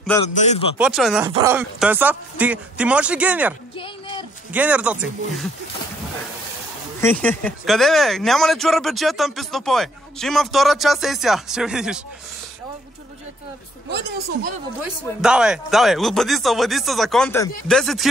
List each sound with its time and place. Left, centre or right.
0.3 s speech: centre
0.7 s speech: centre
3.7 s a sound: centre
4.5 s speech: centre
7.0 s speech: centre
13.8 s speech: right
15.2 s speech: centre